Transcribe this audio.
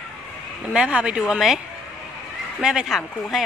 เดี๋ยวแม่พาไปดูเอาไหม แม่ไปถามครูให้